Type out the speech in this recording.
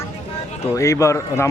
তো এইবার।